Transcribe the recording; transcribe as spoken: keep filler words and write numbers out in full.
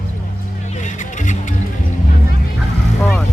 ก็